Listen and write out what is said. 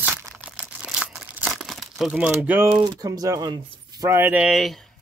Pokemon Go comes out on Friday.